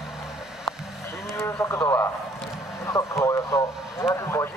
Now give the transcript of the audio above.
進入速度は時速およそ250。